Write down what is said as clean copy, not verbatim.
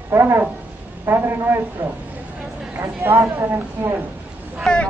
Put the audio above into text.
Todos, Padre nuestro, que estás en el cielo.